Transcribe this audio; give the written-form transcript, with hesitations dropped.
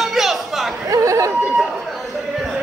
Ambiance maken.